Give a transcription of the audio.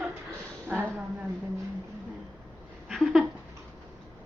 아, 마음에 안 드는.